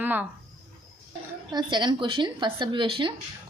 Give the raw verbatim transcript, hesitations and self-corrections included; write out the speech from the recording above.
அம்மா. Second question, first subdivision.